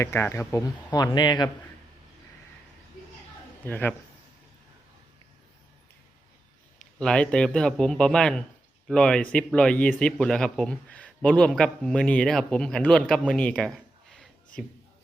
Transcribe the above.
ยากาศครับผมฮ้อนแน่ครับ นี่นะครับ หลายเติบเด้อครับผมประมาณ110 120พุ่นแหล้วครับผมบ่รวมกับมื้อนี้นะครับผมหันรวมกับมื้อนี้ก็ สิ